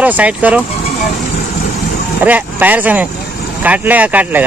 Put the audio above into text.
Side करो। अरे पैर से नहीं, काट लेगा काट लेगा।